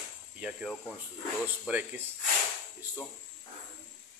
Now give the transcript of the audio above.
Aquí ya quedó con sus dos breques, ¿listo?